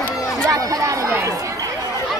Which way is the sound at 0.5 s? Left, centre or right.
Right.